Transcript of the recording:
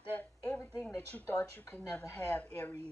That everything that you thought you could never have, Aries.